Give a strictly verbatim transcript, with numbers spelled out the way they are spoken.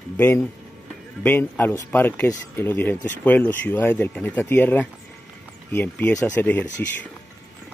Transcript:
Ven, ven a los parques en los diferentes pueblos, ciudades del planeta Tierra y empieza a hacer ejercicio.